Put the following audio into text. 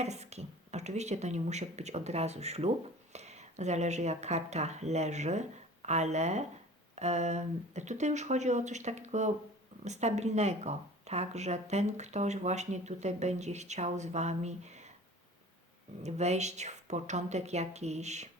Oczywiście to nie musi być od razu ślub, zależy, jak karta leży, ale tutaj już chodzi o coś takiego stabilnego, tak, że ten ktoś właśnie tutaj będzie chciał z Wami wejść w początek jakiejś